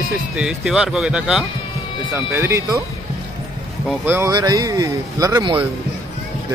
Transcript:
Es este barco que está acá, de San Pedrito. Como podemos ver ahí, la remueve.